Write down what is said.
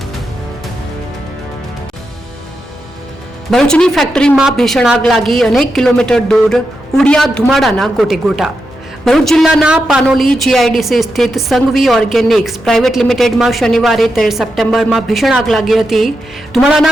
ભરૂચની ફેક્ટરીમાં ભીષણ આગ લાગી, અનેક કિલોમીટર દૂર ઉડ્યા ધુમાડાના ગોટે ગોટા. ભરૂચ જિલ્લાના પાનોલી જીઆઈડીસી સ્થિત સંઘવી ઓર્ગેનિક્સ પ્રાઇવેટ લિમિટેડમાં શનિવારે 13 સપ્ટેમ્બરમાં ભીષણ આગ લાગી હતી. ધુમાડાના